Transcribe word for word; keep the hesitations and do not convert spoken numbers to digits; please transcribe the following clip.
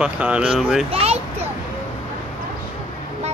Pra caramba, hein? Deita.